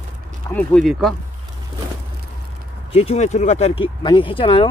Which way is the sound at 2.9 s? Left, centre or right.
Left.